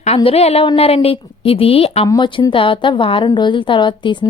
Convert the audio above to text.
అందరూ ఎలా ఉన్నారండి? ఇది అమ్మ వచ్చిన తర్వాత వారం రోజుల తర్వాత తీసిన.